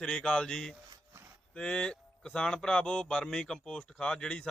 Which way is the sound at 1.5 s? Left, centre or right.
Centre.